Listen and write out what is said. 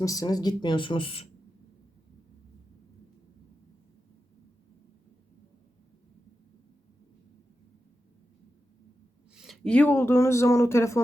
Kesmişsiniz, gitmiyorsunuz. İyi olduğunuz zaman o telefon.